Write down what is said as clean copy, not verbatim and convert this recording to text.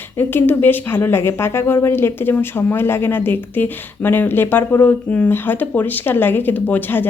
কিন্তু বেশ ভালো লাগে। পাকা ঘর বাড়ি লেপতে যেমন সময় লাগে না দেখতে, মানে লেপার পরেও হয়তো পরিষ্কার লাগে, কিন্তু বোঝা যায়।